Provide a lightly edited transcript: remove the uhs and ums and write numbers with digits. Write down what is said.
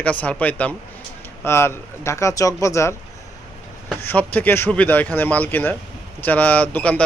টাকা ছাড় পাইতাম। আর ঢাকা চকবাজার সব থেকে সুবিধা এখানে মাল কেনা। যারা দোকানদার।